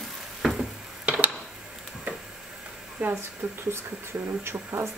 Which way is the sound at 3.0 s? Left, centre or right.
Right.